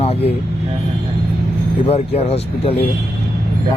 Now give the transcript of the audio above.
আগে ever care হসপিটালে।